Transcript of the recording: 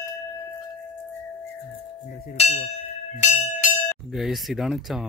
Guys, ഇതാണ്.